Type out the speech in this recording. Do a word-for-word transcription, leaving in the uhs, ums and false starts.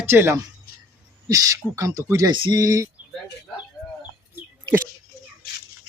চাইলাম। ইস, খুব কাম তো কইরা আইছি।